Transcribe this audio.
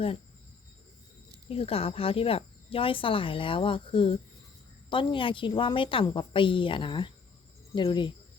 อน นี่คือกากมะพร้าวที่แบบย่อยสลายแล้วอะคือ ต้นเนี้ยคิดว่าไม่ต่ำกว่าปีอะนะ เดี๋ยวดูดิ